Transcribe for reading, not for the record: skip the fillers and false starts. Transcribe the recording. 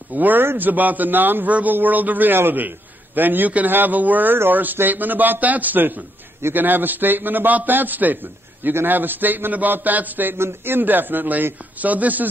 Words about the nonverbal world of reality. Then you can have a word or a statement about that statement. You can have a statement about that statement. You can have a statement about that statement indefinitely. So this is